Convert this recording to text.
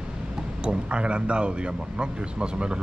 Con agrandado, digamos, ¿no? Que es más o menos.